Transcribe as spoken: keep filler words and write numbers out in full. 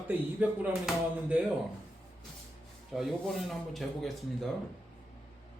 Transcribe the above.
때 이백 그램이 나왔는데요. 자, 요번에는 한번 재보겠습니다.